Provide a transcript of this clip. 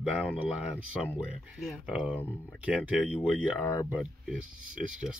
Down the line somewhere. Yeah. I can't tell you where you are, but it's just